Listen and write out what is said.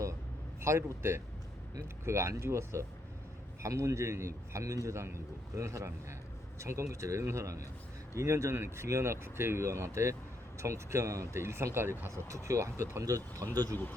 8.15 때, 응? 그거 안 지웠어. 반문재인이고 반민주당이고 그런 사람이야. 정권교체를 이런 사람이야. 2년 전에는 김연아 국회의원한테, 전 국회의원한테 일산까지 가서 투표 한 표 던져주고.